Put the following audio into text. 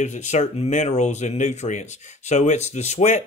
Gives it certain minerals and nutrients. So it's the sweat.